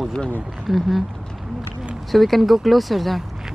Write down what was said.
So we can go closer there.